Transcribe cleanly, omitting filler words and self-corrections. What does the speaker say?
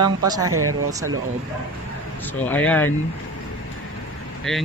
Pasahero sa loob. So ayan. Ayan.